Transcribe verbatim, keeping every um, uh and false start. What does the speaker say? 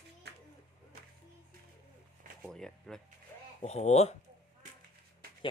โอ้โหเยอะเลย โอ้โห